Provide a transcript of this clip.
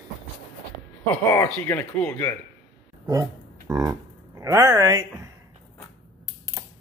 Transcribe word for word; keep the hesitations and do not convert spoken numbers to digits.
Oh, she's gonna cool good. All right.